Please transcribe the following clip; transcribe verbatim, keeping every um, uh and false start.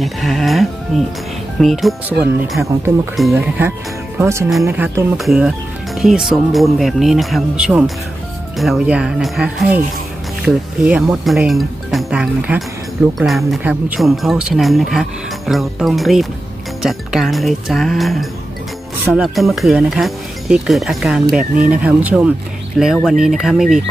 นะคะนี่มีทุกส่วนเลยค่ะของต้นมะเขือนะคะเพราะฉะนั้นนะคะต้นมะเขือที่สมบูรณ์แบบนี้นะคะคุณผู้ชม เราอย่านะคะให้เกิดเพลี้ยมดแมลงต่างๆนะคะลุกลามนะคะคุณผู้ชมเพราะฉะนั้นนะคะเราต้องรีบจัดการเลยจ้า สำหรับต้นมะเขือนะคะที่เกิดอาการแบบนี้นะคะคุณผู้ชมแล้ววันนี้นะคะแม่วี